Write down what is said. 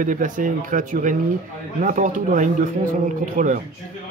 Déplacer une créature ennemie n'importe où dans la ligne de front sans nom de contrôleur.